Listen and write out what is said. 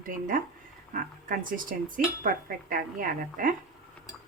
ಇದರಿಂದ ಕನ್ಸಿಸ್ಟೆನ್ಸಿ ಪರ್ಫೆಕ್ಟಾಗಿ ಆಗುತ್ತೆ.